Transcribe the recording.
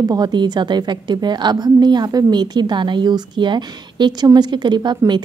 बहुत ही ज़्यादा इफेक्टिव है। अब हमने यहाँ पे मेथी दाना यूज़ किया है, 1 चम्मच के करीब आप मेथी।